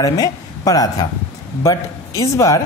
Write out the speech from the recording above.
में पढ़ा था। बट इस बार।